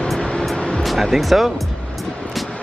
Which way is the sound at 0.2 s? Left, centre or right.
Left.